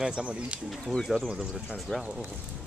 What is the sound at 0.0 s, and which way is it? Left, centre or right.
Speech, centre.